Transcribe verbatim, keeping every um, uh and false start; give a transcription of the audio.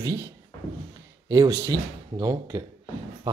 Et aussi donc.